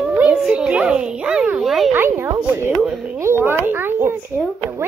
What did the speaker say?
I know. 2, 1, 2.